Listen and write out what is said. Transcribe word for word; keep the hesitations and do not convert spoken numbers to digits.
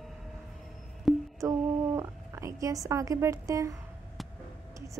तो I guess आगे बढ़ते हैं।